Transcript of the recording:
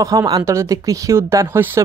অসম আন্তৰ্জাতিক কৃষি উদ্যান শস্য।